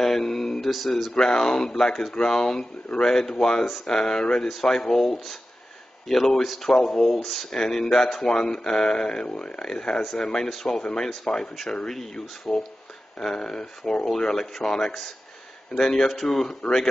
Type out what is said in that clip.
And this is ground, black is ground, red is 5 volts, yellow is 12 volts, and in that one it has minus 12 and minus 5, which are really useful for older electronics. And then you have to